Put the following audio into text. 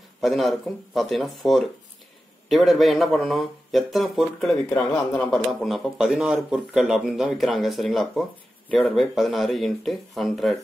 16க்கும் பார்த்தீங்கன்னா 4 divided by என்ன பண்ணணும், எத்தனை பொருட்களை விற்கிறாங்களோ அந்த நம்பர் தான் போடணும். அப்போ 16 பொருட்கள் அப்படின்னு தான் விற்கிறாங்க, சரிங்களா? அப்போ divided by 16 into 100.